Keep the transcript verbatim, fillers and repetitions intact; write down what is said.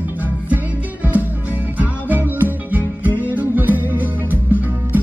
I'm thinking of, I won't let you get away.